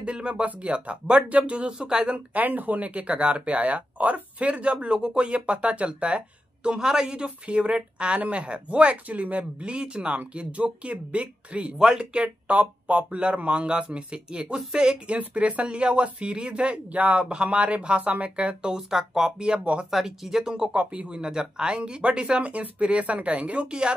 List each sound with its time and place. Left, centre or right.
0.0 s a sound: right
0.5 s speech: right
2.3 s speech: right
4.8 s speech: right
7.2 s speech: right
9.6 s speech: right
15.1 s speech: right
19.6 s speech: right
19.9 s speech: centre; by 23.7 s right